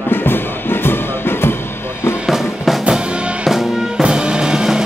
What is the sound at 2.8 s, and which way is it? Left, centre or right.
Music, centre.